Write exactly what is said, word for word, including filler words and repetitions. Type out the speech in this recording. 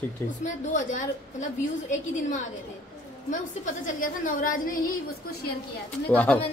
उसमें दो हजार मतलब व्यूज एक ही दिन में आ गए थे। मैं उससे पता चल गया था नवराज ने ही उसको शेयर किया। तुमने कहा था।